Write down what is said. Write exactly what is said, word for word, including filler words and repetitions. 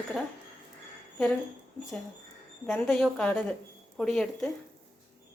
இருக்கிற பெரு வெந்தயம் கடுகு பொடி எடுத்து.